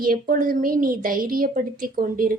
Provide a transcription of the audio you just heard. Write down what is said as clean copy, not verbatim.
எப்பொழுதுமே நீ தைரியப்படுத்தி கொண்டிருக்க.